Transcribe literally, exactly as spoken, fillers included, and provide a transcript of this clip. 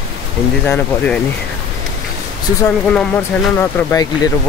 हिँड्दै जानु पऱ्यो भने सुसनको नम्बर छैन, नत्र बाइक लिएर।